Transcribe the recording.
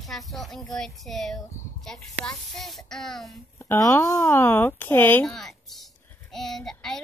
Castle and go to Jack Frost's Oh, okay. Or not. And I.